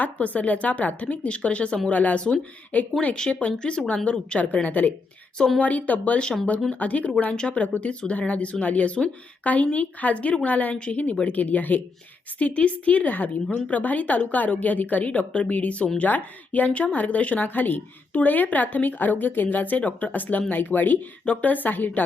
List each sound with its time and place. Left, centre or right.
0.0 s speech: left
3.6 s speech: centre; by 22.0 s left